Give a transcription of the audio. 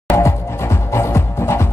(no speech)